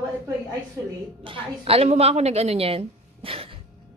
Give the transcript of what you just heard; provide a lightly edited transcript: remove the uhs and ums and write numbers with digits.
Ito ay isolate. Naka-isolate. Alam mo ba ako nag-ano niyan?